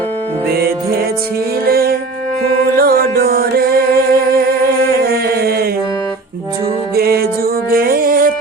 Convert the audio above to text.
বেঁধেছিলে ফুল ডোরে, যুগে যুগে।